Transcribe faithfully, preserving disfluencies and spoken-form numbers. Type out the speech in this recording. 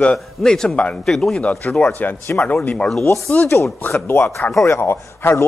个内衬板这个东西呢值多少钱？起码说里面螺丝就很多啊，卡扣也好，还是螺。